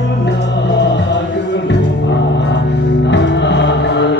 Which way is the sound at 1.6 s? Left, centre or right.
Left.